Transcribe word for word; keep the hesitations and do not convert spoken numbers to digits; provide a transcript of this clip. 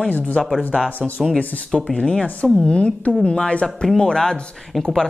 Dos aparelhos da Samsung, esses topo de linha, são muito mais aprimorados em comparação